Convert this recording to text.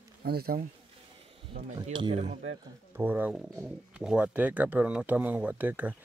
¿Dónde estamos? Aquí, por Huateca, pero no estamos en Huateca.